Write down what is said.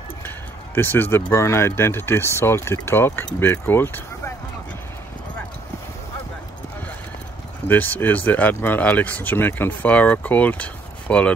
This is the Burn Identity Salty Talk Bay Colt. This is the Admiral Alex Jamaican Pharaoh Colt, followed